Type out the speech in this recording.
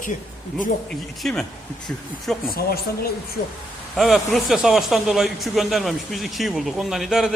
2. 3 yok. 2 mi? 3 yok mu? Savaştan dolayı 3 yok. Evet, Rusya savaştan dolayı 3'ü göndermemiş. Biz 2'yi bulduk. Ondan idare.